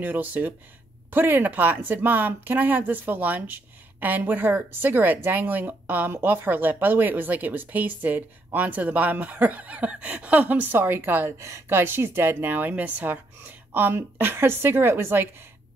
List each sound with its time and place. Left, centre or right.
0.0 s speech: right
11.3 s a woman's voice: right